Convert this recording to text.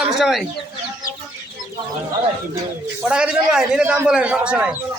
20টা ভাই। ক টাকা দিবেন ভাই? নিলে দাম বলেন, সমস্যা নাই।